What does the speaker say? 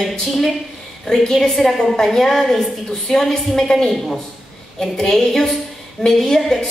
En Chile requiere ser acompañada de instituciones y mecanismos, entre ellos medidas de acción.